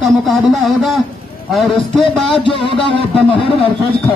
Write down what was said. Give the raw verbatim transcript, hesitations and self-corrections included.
का मुकाबला होगा और उसके बाद जो होगा वो बमहुर वर्सेज।